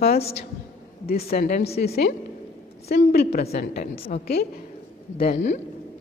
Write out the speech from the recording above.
First, this sentence is in simple present tense. Okay. Then